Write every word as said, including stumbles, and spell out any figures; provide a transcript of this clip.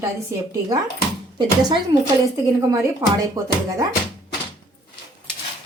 అది సేఫ్టీగా. పెద్ద సైజు ముక్కలు వేస్తే కనుక మరి పాడైపోతుంది కదా.